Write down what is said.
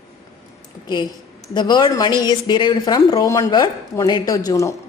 Okay. The word money is derived from Roman word moneto Juno.